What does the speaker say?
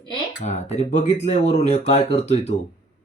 हा, त्याने बघितलंय वरून हे काय करतोय तो.